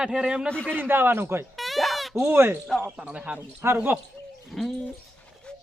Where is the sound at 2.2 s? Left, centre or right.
Right.